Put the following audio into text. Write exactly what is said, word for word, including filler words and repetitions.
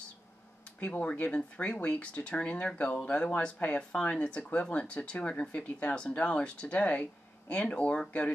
People were given three weeks to turn in their gold, otherwise pay a fine that's equivalent to two hundred fifty thousand dollars today, and or go to